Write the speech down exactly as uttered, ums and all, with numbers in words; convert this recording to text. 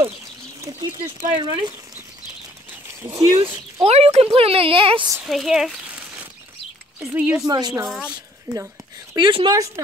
To keep this fire running, is use. Or you can put them in this right here. Is we use This marshmallows. No, we use marshmallows.